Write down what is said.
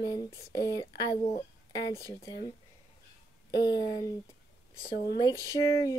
And I will answer them. And so make sure you